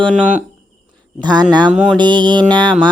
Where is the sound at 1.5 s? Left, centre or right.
Centre.